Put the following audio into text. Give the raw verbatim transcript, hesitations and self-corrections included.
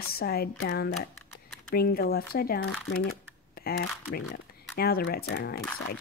Side down, that bring the left side down, bring it back, bring it up. Now the reds are aligned, so I